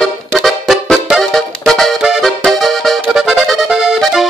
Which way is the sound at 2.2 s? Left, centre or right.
Centre.